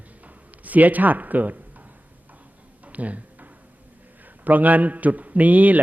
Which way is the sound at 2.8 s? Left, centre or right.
Right.